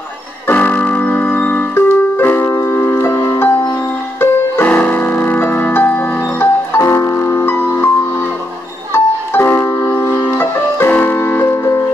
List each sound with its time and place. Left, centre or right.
0.5 s keyboard: centre
2.5 s music: left
4.2 s piano: left
6.8 s music: left
8.9 s music: left